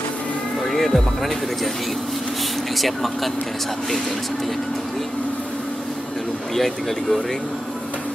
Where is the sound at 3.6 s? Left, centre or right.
Centre.